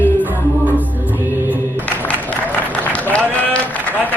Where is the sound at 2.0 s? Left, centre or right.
Left.